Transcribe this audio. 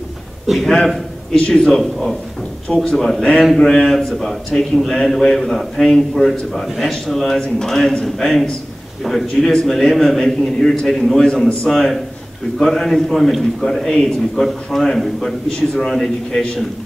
We have issues of talks about land grabs, about taking land away without paying for it, about nationalizing mines and banks. We've got Julius Malema making an irritating noise on the side. We've got unemployment, we've got AIDS, we've got crime, we've got issues around education.